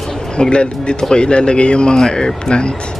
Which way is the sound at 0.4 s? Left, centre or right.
Left.